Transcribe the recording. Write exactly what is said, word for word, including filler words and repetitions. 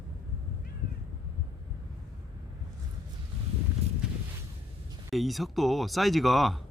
이 석도 사이즈가.